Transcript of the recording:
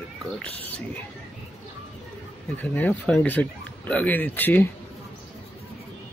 করছি, এখানে ফাঙ্গিসাইড লাগিয়ে দিচ্ছি।